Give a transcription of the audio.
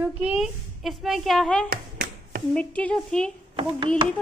क्योंकि इसमें क्या है, मिट्टी जो थी वो गीली तो।